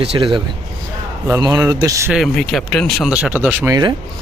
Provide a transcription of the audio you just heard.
ছেড়ে যাবে লালমোহনের উদ্দেশ্যে এমভি ক্যাপ্টেন সন্ধ্যা 7টা 10 মিনিটে।